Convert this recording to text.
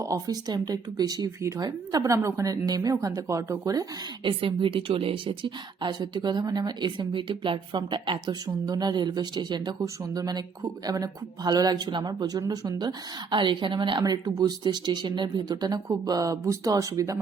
Office টাইমটা একটু বেশি ভিড় হয়। তারপর আমরা ওখানে নেমে ওখান থেকে অটো করে SMVT চলে এসেছি। আর সত্যি কথা মানে আমার SMVT প্ল্যাটফর্মটা এত সুন্দর না, রেলওয়ে স্টেশনটা খুব সুন্দর, মানে খুব ভালো লাগছিল আমার, প্রচণ্ড সুন্দর। আর এখানে মানে আমার একটু বুঝতে স্টেশনের ভেতরটা না খুব বুঝতে অসুবিধা।